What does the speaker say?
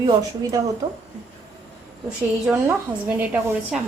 অসুবিধা হতো, তো সেই জন্য হাজব্যান্ড এটা করেছে।